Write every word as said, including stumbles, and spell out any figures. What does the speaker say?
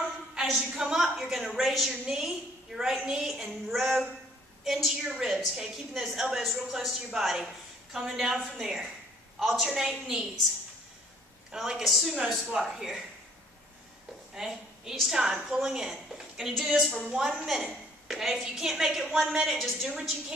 As you come up, you're gonna raise your knee, your right knee, and row into your ribs, okay? Keeping those elbows real close to your body. Coming down from there. Alternate knees. Kinda like a sumo squat here. Okay? Each time, pulling in. Gonna do this for one minute. Okay? If you can't make it one minute, just do what you can.